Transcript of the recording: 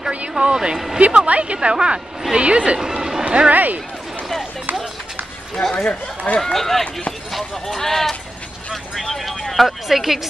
Are you holding? People like it though, huh? They use it. All right. Yeah, right here. Right here. Oh, say,